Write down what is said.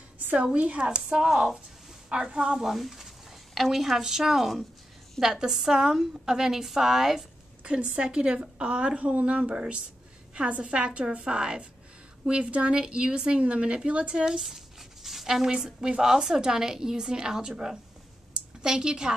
So we have solved our problem, and we have shown that the sum of any 5 consecutive odd whole numbers has a factor of 5. We've done it using the manipulatives, and we've also done it using algebra. Thank you, Kat.